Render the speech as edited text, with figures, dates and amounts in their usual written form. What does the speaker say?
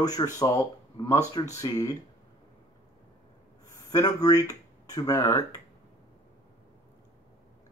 Kosher salt, mustard seed, fenugreek turmeric.